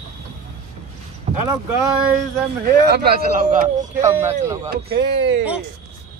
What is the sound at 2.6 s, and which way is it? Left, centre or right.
Speech, right.